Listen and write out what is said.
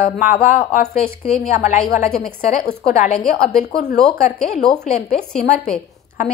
मावा और fresh cream या मलाई वाला जो मिक्सर है उसको डालेंगे और बिल्कुल लो करके लो फ्लेम पे सीमर पे हमें।